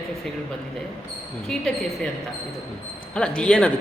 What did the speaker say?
ಕೆಫೆಗಳು ಬಂದಿದೆ. ಕೀಟ ಕೆಫೆ ಅಂತ ಇದು. ಅಲ್ಲ, ಅದು ಏನದು?